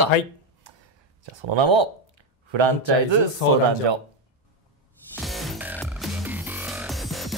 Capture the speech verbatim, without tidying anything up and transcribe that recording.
はい。じゃあその名もフランチャイズ相談所。